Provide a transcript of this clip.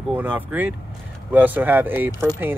Going off grid. We also have a propane